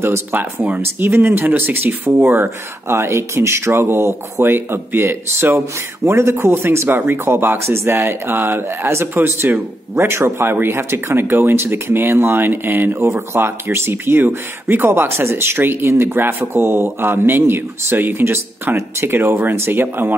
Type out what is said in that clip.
Those platforms. Even Nintendo 64, it can struggle quite a bit. So one of the cool things about Recalbox is that as opposed to RetroPie, where you have to kind of go into the command line and overclock your CPU, Recalbox has it straight in the graphical menu. So you can just kind of tick it over and say, yep, I want